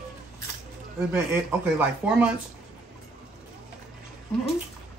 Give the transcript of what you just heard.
It's been, okay, like 4 months. Mm-hmm.